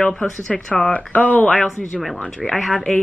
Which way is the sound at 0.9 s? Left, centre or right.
Left.